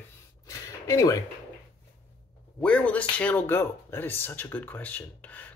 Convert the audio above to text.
Anyway, where will this channel go? That is such a good question.